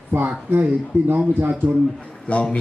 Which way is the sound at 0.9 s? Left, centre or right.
Right.